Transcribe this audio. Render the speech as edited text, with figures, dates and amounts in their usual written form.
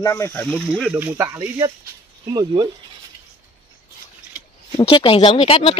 Năm nay phải một búi để được một tạ là ít nhất, không ở dưới. Chết cành giống thì cắt mất.